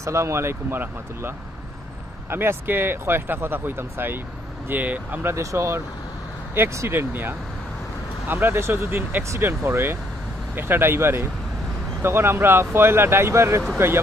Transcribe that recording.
আসসালামু আলাইকুম রহমতুল্লাহ। আমি আজকে কয়েকটা কথা কইতাম চাই যে আমরা দেশর অ্যাক্সিডেন্ট নিয়া। আমরা দেশো যদি অ্যাক্সিডেন্ট করে একটা ড্রাইভারে, তখন আমরা পয়লা ড্রাইভাররে তুকাইয়া।